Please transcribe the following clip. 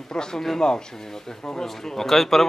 Просто не навчений на тигровий горіх. Ну, кажуть,